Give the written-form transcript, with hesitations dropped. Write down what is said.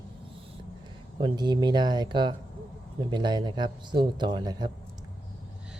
คนที่ไม่ได้ก็ ไม่เป็นไรนะครับ สู้ต่อนะครับ